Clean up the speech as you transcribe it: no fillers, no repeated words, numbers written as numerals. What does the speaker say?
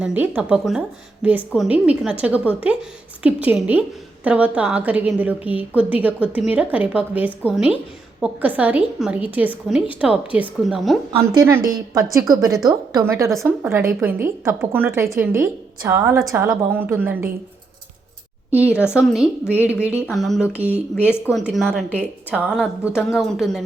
తప్పకుండా వేసుకోండి. మీకు నచ్చకపోతే స్కిప్ చేయండి. తర్వాత ఆఖరికి ఇందులోకి కొద్దిగా కొత్తిమీర, కరివేపాకు వేసుకొని ఒక్కసారి మరిగి చేసుకొని స్టవ్ ఆఫ్ చేసుకుందాము. అంతేనండి, పచ్చి కొబ్బరితో టొమాటో రసం రెడీ అయిపోయింది. తప్పకుండా ట్రై చేయండి, చాలా చాలా బాగుంటుందండి. ఈ రసంని వేడి వేడి అన్నంలోకి వేసుకొని తిన్నారంటే చాలా అద్భుతంగా ఉంటుందండి.